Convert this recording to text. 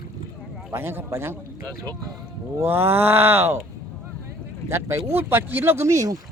ปลายังครับปลายัง ปลาสุก ว้าว จัดไปอู้ปลาจีนเราก็มี